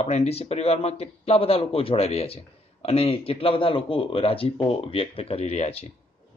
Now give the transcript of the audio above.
આપણા એનડીસી પરિવારમાં કેટલા બધા લોકો જોડાઈ રહ્યા છે અને કેટલા બધા લોકો રાજીપો વ્યક્ત કરી રહ્યા છે.